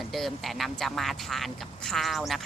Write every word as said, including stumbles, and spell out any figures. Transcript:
อนเดิม แต่นำจะมาทานกับข้าวนะคะ